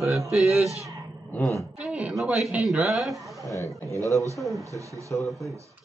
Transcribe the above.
That bitch. Man, nobody can drive. Hey, you know that was her until she showed her face.